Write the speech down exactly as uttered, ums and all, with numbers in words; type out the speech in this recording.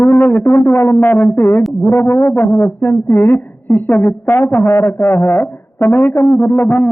గురువుల్లో ఎటువంటి వాళ్ళు ఉన్నారంటే, గురవో బహువస్యంతి శిష్య విత్తాపహారకాః తమేకం దుర్లభం.